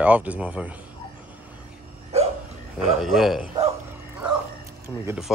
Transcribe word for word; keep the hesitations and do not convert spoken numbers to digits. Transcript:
Off this motherfucker. Yeah, yeah. Let me get the fuck.